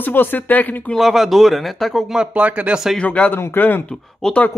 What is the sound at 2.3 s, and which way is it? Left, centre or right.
Speech, right.